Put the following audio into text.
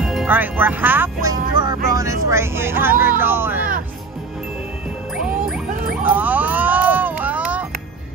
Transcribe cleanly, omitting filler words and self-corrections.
All right, we're halfway through our bonus. We're at $800. Oh, well.